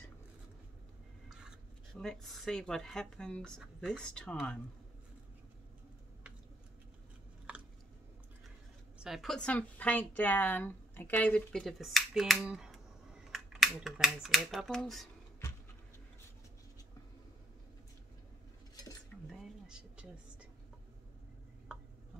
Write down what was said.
Let's see what happens this time. So I put some paint down, I gave it a bit of a spin, get rid of those air bubbles. This one there, I should just,